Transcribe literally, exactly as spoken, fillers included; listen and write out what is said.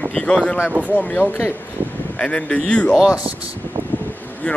He goes in line before me, okay. And then the you asks, you know,